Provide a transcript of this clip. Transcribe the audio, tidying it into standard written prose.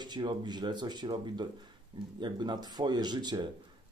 Ci robi źle, coś ci robi jakby na twoje życie.